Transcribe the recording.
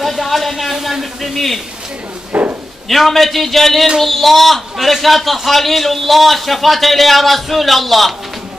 Ve cealena minel müslimin. Nimeti celilullah, berekatı halilullah, şefaat eyle ya Resulallah.